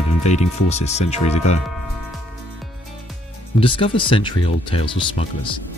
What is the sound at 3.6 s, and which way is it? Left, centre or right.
Speech, centre.